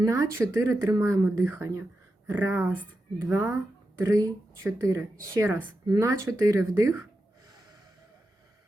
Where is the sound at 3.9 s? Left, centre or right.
Right.